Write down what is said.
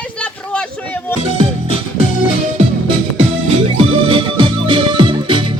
Запрошуємо.